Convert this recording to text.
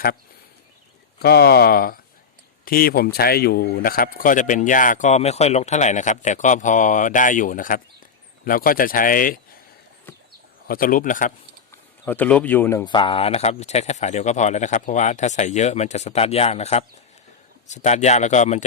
ครับ ก็ ที่ผมใช้อยู่นะครับ ก็จะเป็นหญ้าก็ไม่ค่อยรกเท่าไหร่นะครับ แต่ก็พอได้อยู่นะครับ เราก็จะใช้ ออโตลูปนะครับ ออโตลูปอยู่หนึ่งฝานะครับ ใช้แค่ฝาเดียวก็พอแล้วนะครับ เพราะว่าถ้าใส่เยอะมันจะสตาร์ทยากนะครับ สตาร์ทยากแล้วก็มันจะ